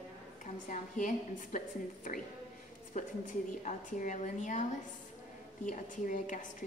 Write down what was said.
Comes down here and splits into three. Splits into the arteria linealis, the arteria